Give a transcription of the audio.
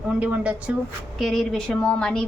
ఉండి ఉండొచ్చు. Career విషయమో, money.